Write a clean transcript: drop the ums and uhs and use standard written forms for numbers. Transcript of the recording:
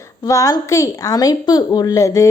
வாழ்க்கை அமைப்பு உள்ளது.